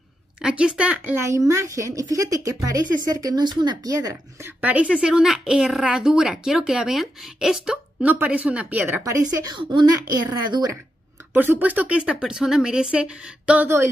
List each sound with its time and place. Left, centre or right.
0.4 s a woman's voice: centre